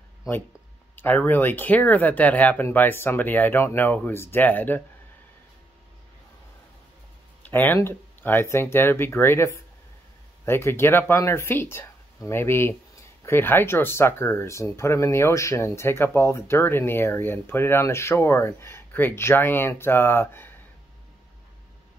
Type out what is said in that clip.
Like, I really care that that happened by somebody I don't know who's dead. And I think that it'd be great if they could get up on their feet. Maybe create hydrosuckers and put them in the ocean and take up all the dirt in the area and put it on the shore and create giant